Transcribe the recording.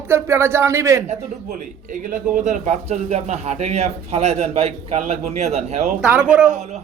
পেয়ারা যারা নেবেন, এতটুকু বলি, এগুলা কবুতর বাচ্চা যদি আপনার হাটে নিয়ে ফালায় দেন ভাই, কান লাগবো নিয়ে যান, হ্যাঁ। তারপরেও।